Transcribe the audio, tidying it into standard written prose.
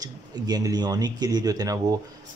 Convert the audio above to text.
Ganglionic के लिए जो होते हैं ना वो।